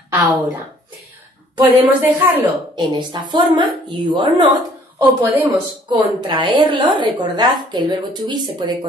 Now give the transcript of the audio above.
Ahora, podemos dejarlo en esta forma, you are not, o podemos contraerlo. Recordad que el verbo to be se puede